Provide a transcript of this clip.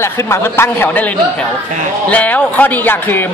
แหละขึ้นมาเพื่อตั้งแถวได้เลยหนึ่งแถว แล้วข้อดีอย่างคือ